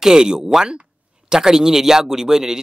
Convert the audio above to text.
Eryo one ttaka lyennyini eryagulibwa eno.